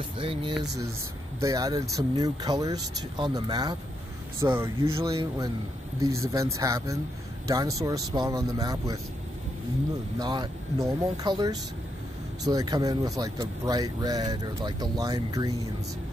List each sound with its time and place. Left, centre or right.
0.2 s speech: right
10.1 s speech: centre